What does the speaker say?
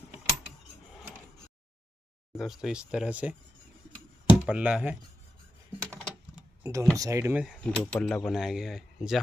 दोस्तों इस तरह से पल्ला है, दोनों साइड में दो पल्ला बनाया गया है। जहाँ।